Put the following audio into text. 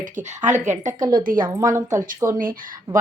వాళ్ళ గంటక్కల్లోది అవమానం తలుచుకొని.